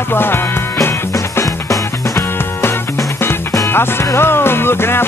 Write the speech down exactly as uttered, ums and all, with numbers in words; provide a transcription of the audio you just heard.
Blah. I sit at home looking out.